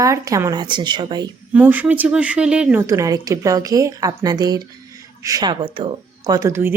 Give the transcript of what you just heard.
আর কেমন আছেন সবাই? মৌসুমী জীবনশৈলীর নতুন আরেকটি ব্লগে আপনাদের স্বাগত। গত 2 দিন।